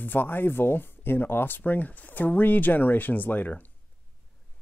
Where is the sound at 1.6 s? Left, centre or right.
Left.